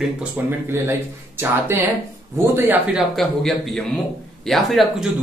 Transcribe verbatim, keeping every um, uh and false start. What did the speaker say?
Postponement के लिए like चाहते हैं वो तो या फिर आपका हो गया P M O, या फिर आपको जो।